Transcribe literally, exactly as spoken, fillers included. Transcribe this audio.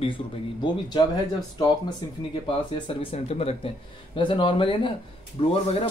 बीस रुपए की, वो भी जब है जब स्टॉक में सिम्फनी के पास या सर्विस सेंटर में रखते हैं। वैसे नॉर्मली है ना ब्लोअर वगैरह।